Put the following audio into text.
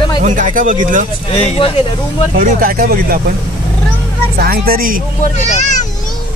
आपण काय काय बघितलं? रूमवर. फरू, काय काय बघितलं आपण, सांग तरी. रूमवर गेला.